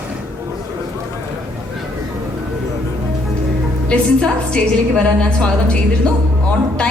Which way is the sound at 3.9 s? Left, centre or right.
Centre.